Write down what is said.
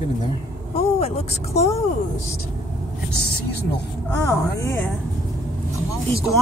Get in there. Oh, it looks closed. It's seasonal. Oh, yeah.